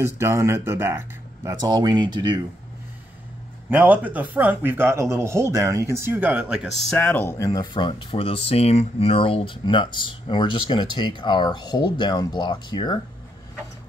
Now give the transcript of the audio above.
Is done at the back. That's all we need to do. Now up at the front, we've got a little hold down. You can see we've got like a saddle in the front for those same knurled nuts. And we're just going to take our hold down block here.